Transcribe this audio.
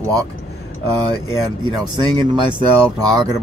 Walk, and, you know, singing to myself, talking to